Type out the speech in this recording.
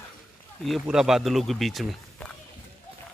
ये पूरा बादलों के बीच में।